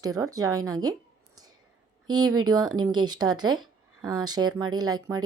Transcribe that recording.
ಇರೋರು ಜಾಯ್ನ್ ಆಗಿ. ಈ ವಿಡಿಯೋ ನಿಮಗೆ ಇಷ್ಟ ಆದರೆ ಶೇರ್ ಮಾಡಿ, ಲೈಕ್ ಮಾಡಿ.